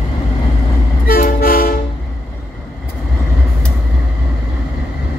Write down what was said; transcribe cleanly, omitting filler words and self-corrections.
(no speech)